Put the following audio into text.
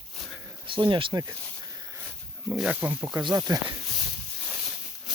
Соняшник, ну як вам показати?